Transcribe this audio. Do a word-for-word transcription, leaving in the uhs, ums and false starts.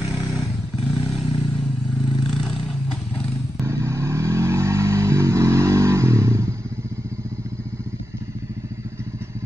(no speech)